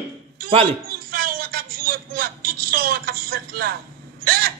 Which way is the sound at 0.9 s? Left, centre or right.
Right.